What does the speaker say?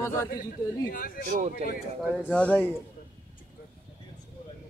के जूते ली फिर और चलेगा। ज़्यादा ही है।